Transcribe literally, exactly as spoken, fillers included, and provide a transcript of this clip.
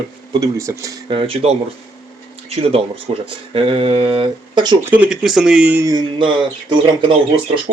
Подивлюся, е, чи Далмор, чи не Далмор, схоже. Е, так що, хто не підписаний на телеграм-канал Гостра.